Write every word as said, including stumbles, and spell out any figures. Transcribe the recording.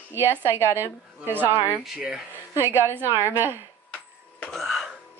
Yes, I got him. His arm. Here. I got his arm.